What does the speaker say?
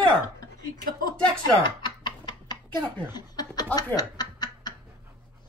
Here. Go. Dexter. Get up here. Up here.